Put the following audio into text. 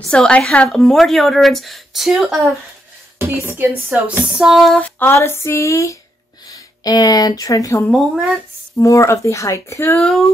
So I have more deodorants, two of the Skin So Soft, Odyssey, and Tranquil Moments, more of the Haiku.